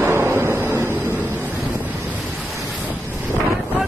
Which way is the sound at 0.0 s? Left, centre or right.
Right.